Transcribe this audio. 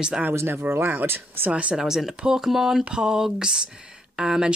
That I was never allowed. So I said I was into Pokemon, Pogs. I mentioned